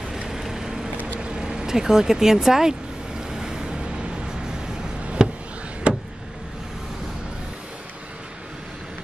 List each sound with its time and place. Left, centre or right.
0.3 s vehicle: centre
1.2 s speech: centre
3.3 s vehicle: centre
5.2 s a sound: centre
5.9 s vehicle: right